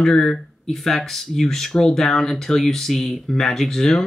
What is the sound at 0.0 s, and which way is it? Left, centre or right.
Speech, centre.